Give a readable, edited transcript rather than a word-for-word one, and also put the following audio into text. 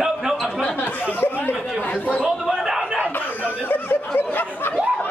No, I'm coming with you. I'm coming with you. Hold the one. No, no, no, no. This is.